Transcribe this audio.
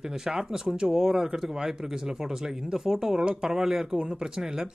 இந்த ஷார்ப்னஸ் கொஞ்சம் ஓவராக இருக்கிறதுக்கு வாய்ப்பு இருக்குது சில ஃபோட்டோஸில். இந்த ஃபோட்டோ ஓரளவுக்கு பரவாயில்லையா இருக்குது, ஒன்றும் பிரச்சனை இல்லை.